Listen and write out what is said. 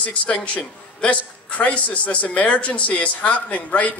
Extinction. This crisis, this emergency is happening right